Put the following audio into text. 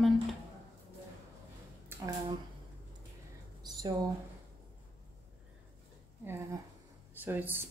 So it's